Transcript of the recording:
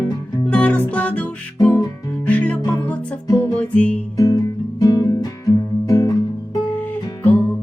На розкладушку шльопав гоцав по воді.